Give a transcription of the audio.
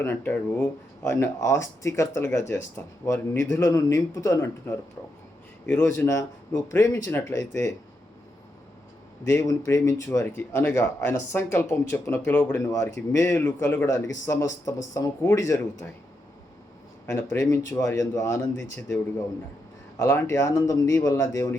అంటాడు, ఆయన ఆస్తికర్తలుగా చేస్తాను, వారి నిధులను నింపుతాను అంటున్నారు ప్రభు. ఈ రోజున నువ్వు ప్రేమించినట్లయితే దేవుని ప్రేమించు వారికి, అనగా ఆయన సంకల్పం చొప్పున పిలువబడిన వారికి మేలు కలుగడానికి సమస్తము సమకూడి జరుగుతాయి. ఆయన ప్రేమించు వారి యందు ఆనందించే దేవుడిగా ఉన్నాడు. అలాంటి ఆనందం నీ వలన దేవునికి.